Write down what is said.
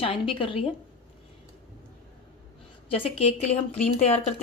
Shine भी कर रही है। जैसे केक के लिए हम क्रीम तैयार करते